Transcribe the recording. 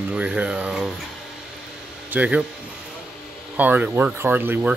We have Jacob, hard at work, hardly working.